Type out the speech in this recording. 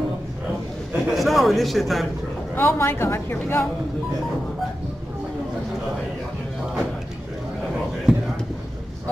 So, initiative time. Oh my god, here we go.